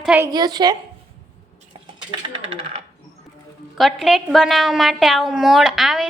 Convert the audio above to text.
થઈ ગયું છે. કટલેટ બનાવવા માટે આવું મોડ આવે.